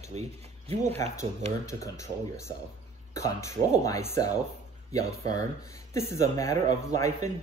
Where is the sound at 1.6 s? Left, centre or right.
Centre.